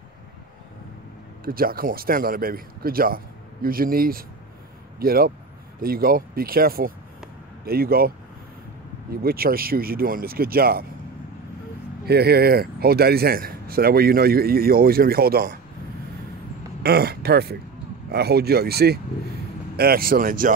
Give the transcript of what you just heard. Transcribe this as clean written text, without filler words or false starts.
Good job. Come on, stand on it, baby. Good job. Use your knees. Get up. There you go. Be careful. There you go. With church shoes, you're doing this. Good job. Here, here, here. Hold daddy's hand. So that way you know you're always going to be hold on. Perfect. I hold you up. You see? Excellent job.